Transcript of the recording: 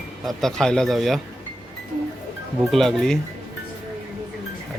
आता खायला जाऊया, भूक लागली.